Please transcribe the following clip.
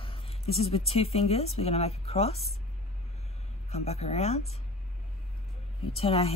This is with two fingers. We're going to make a cross, come back around. We turn our